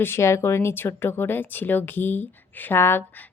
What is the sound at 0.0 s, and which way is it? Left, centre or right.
Speech, left.